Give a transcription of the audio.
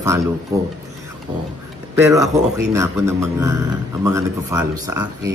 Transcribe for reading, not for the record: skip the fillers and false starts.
Follow ko. Oh. Pero ako okay na ako ng mga nagpa-follow sa akin.